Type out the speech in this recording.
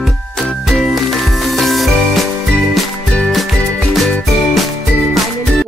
Finally.